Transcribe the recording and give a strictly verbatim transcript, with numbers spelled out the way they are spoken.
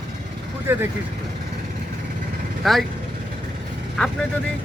খুঁজে দেখিস না। তাই আপনি যদি।